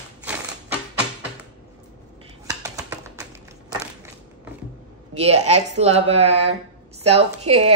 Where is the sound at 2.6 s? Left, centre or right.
Centre.